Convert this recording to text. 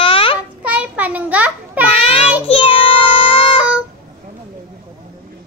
Subscribe பண்ணுங்க. Thank you.